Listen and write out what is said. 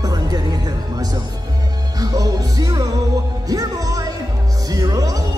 But I'm getting ahead of myself. Oh, Zero! Here, boy! Zero!